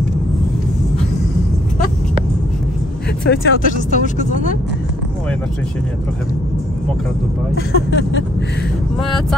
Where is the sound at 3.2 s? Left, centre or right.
Left.